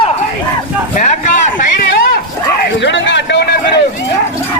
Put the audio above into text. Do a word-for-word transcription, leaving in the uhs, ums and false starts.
కేక సైడ్ చూడంగా, అడ్డ ఉన్నారు మీరు.